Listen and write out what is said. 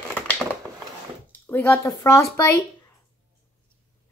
We got the Frostbite.